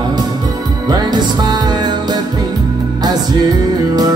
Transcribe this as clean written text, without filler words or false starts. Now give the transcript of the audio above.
When you smiled at me as you